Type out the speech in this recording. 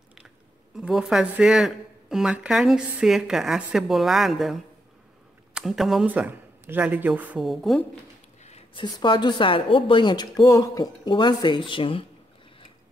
Vou fazer uma carne seca acebolada. Então vamos lá. Já liguei o fogo. Vocês podem usar ou banha de porco ou azeite.